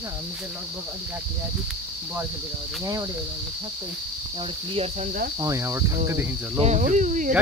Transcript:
हामी चाहिँ लगभग अलिक राति राति बल खेलेर आउँछ। यहीँबाट हेऱ्यो भने ठ्याक्कै यहाँबाट क्लियर छ नि त। अँ, यहाँबाट ठ्याक्कै देखिन्छ। ल।